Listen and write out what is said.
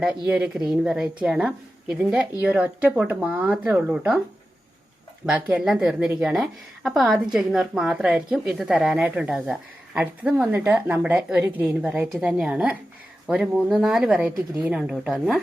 ഈ ഒരു ഗ്രീൻ വെറൈറ്റിയാണ്. ഇതിന്റെ ഈ ഒരു ഒറ്റ പോട്ട് മാത്രമേ ഉള്ളൂ കേട്ടോ. ബാക്കിയെല്ലാം തീർന്നിരിക്കുകയാണ്. അപ്പോൾ ആദ്യം ചോദിക്കുന്നവർക്ക് മാത്രമായിരിക്കും ഇത് തരാനായിട്ടുണ്ടാകുക. അടുത്തതും വന്നിട്ട് നമ്മുടെ ഒരു ഗ്രീൻ വെറൈറ്റി തന്നെയാണ്. ഒരു 3-4 വെറൈറ്റി ഗ്രീൻ ഉണ്ട് കേട്ടോ. ഒന്ന്.